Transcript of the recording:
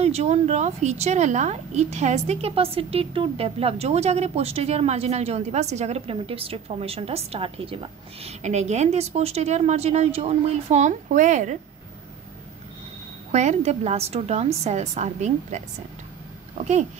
ଜୋନ୍ର feature ହେଲା, it has the capacity to develop. ଯେଉଁ ଜାଗାରେ ପୋଷ୍ଟେରିୟର ମାର୍ଜିନାଲ ଜୋନ୍ ଥିବା, ସେ ଜାଗାରେ ପ୍ରିମିଟିଭ୍ ଷ୍ଟ୍ରିପ୍ ଫର୍ମେସନଟା ଷ୍ଟାର୍ଟ ହେଇଯିବା। And again this posterior marginal zone will form where the blastoderm cells are being present, okay?